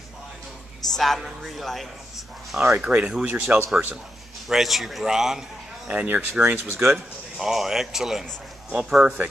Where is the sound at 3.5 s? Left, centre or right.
Right.